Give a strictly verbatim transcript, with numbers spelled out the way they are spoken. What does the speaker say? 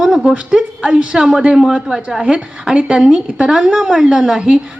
गोष्टीच आयुष्यामध्ये महत्त्वाच्या आहेत आणि त्यांनी इतरांना मांडलं नाही.